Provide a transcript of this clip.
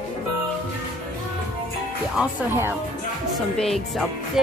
They also have some bags up there.